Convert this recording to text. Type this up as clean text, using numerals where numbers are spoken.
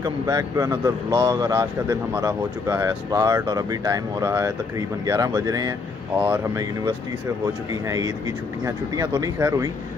Welcome back to another vlog। और आज का दिन हमारा हो चुका है स्टार्ट और अभी टाइम हो रहा है तकरीबन 11 बज रहे हैं और हमें यूनिवर्सिटी से हो चुकी हैं ईद की छुट्टियाँ। छुट्टियाँ तो नहीं खैर हुई,